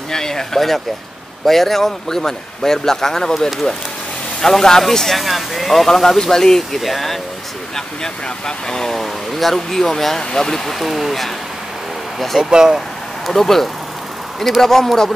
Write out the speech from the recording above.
Ya. Banyak ya. Bayarnya Om bagaimana? Bayar belakangan apa bayar duluan? Kalau nggak habis, oh kalau nggak habis balik gitu. Ya. Oh, sip. Lakunya berapa? Bayar? Oh, ini nggak rugi Om ya, nggak beli putus. Ya. Ya, sip. Double. Oh, double. Ini berapa Om? Murah?